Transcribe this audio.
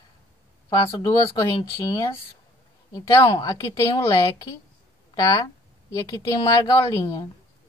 Faço duas correntinhas. Então, aqui tem um leque, tá? E aqui tem uma argolinha.